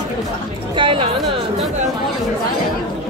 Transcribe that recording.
芥蘭啊，多謝。